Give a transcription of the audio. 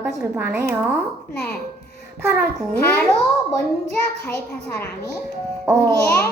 가지를 바래요. 네. 8월 9일. 바로 먼저 가입한 사람이 우리의.